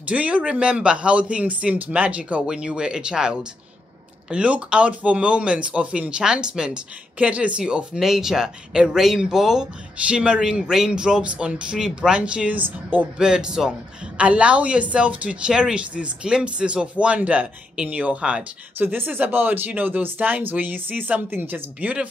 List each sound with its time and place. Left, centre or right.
0.1 s a woman's voice: right
0.5 s a woman's voice: right
2.4 s speech: right
7.2 s a woman's voice: right
8.0 s speech: centre
10.0 s speech: right
12.2 s a woman's voice: right
13.2 s speech: centre
14.1 s a woman's voice: right
15.4 s a woman's voice: right
18.8 s a woman's voice: right